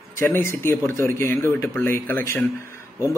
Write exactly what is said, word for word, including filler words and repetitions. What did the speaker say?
சென்னை சிட்டியை பொறுத்த வரைக்கும் எங்கள் வீட்டு பிள்ளை கலெக்ஷன்.